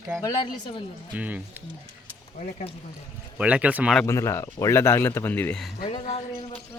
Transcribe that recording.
ಬಳ್ಳಾರಿಲಿ ಸಹ ಬಂದಿದೆ. ಹ್ಞೂ. ಒಳ್ಳೆ ಕೆಲಸ ಮಾಡಕ್ಕೆ ಬಂದಿಲ್ಲ, ಒಳ್ಳೇದಾಗ್ಲಿ ಅಂತ ಬಂದಿವಿ. ಒಳ್ಳೇದಾದ್ರೆ ಏನು ಬರ್ತದೆ?